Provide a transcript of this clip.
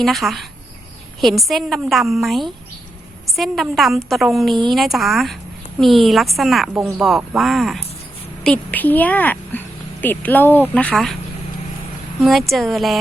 นะคะ เห็นเส้นดำๆไหม เส้นดำๆตรงนี้นะจ๊ะ มีลักษณะบ่งบอกว่า ติดเพี้ย ติดโรคนะคะ เมื่อเจอแล้ว